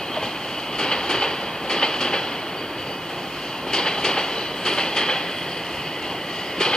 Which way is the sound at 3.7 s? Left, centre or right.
Left.